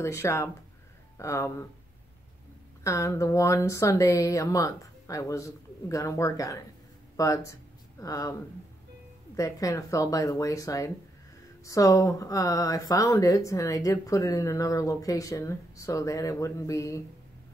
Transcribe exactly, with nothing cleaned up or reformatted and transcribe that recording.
The shop um, on the one Sunday a month. I was gonna work on it, but um, that kind of fell by the wayside. So uh, I found it, and I did put it in another location so that it wouldn't be.